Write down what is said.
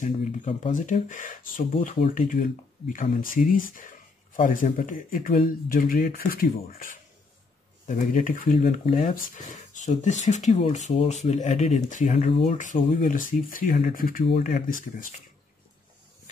End will become positive, so both voltage will become in series. For example, it will generate 50 volts. The magnetic field will collapse, so this 50 volt source will add it in 300 volt, so we will receive 350 volt at this capacitor.